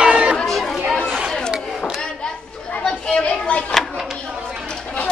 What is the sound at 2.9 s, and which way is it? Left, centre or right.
Chatter, centre.